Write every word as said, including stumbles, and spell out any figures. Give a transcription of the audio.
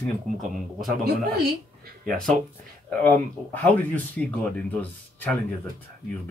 Asingemkumbuka Mungu kwa sababu angeona Ni kweli. Yeah, so um, how did you see God in those challenges that you've